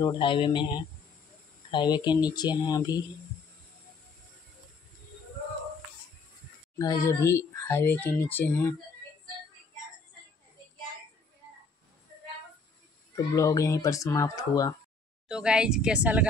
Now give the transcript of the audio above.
Road highway में है, highway के नीचे हैं अभी। गाइस अभी हाईवे के नीचे हैं। तो ब्लॉग यहीं पर समाप्त हुआ। तो गाइज कैसा लगा?